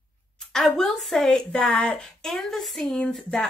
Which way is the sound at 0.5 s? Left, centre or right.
Centre.